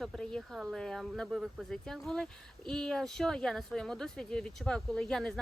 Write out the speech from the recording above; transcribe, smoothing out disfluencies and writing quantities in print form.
Приїхали на бойових позиціях були. І що я на своєму досвіді відчуваю, коли я не знаю.